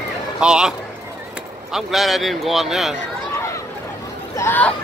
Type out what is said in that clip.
Oh, I'm glad I didn't go on there.